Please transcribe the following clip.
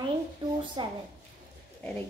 927. Very.